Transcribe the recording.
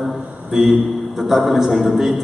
The title is in the date.